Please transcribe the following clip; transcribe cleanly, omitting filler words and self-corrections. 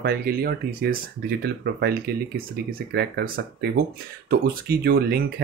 के लिए और TCS digital profile के लिए किस तरीके से क्रैक कर सकते हो, तो उसकी जो लिंक है।